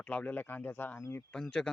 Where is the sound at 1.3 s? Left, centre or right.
Centre.